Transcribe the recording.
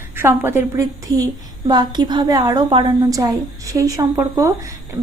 সম্পদের বৃদ্ধি বা কিভাবে আরও বাড়ানো যায় সেই সম্পর্ক।